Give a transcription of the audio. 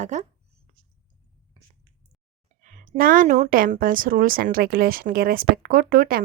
ನಾನು temples rules and ರೆಗ್ಯುಲೇಷನ್ಗೆ respect ಕೊಟ್ಟು.